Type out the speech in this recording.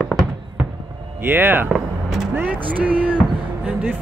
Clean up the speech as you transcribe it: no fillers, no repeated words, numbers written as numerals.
Yeah. Next to you, and if